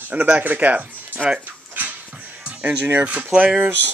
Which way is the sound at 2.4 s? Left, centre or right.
Right.